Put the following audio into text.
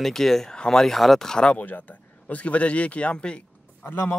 यानी कि हमारी हालत ख़राब हो जाता है। उसकी वजह ये है कि यहाँ पे अल्लाह।